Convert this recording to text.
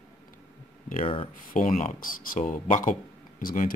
They are phone logs. So backup is going to